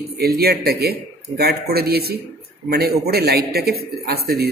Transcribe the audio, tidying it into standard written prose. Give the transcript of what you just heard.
এলডিআরটাকে guard করে দিয়েছি, মানে ওপরে লাইটটাকে আসতে।